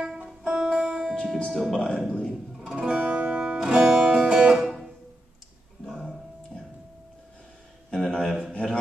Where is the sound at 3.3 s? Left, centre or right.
Centre.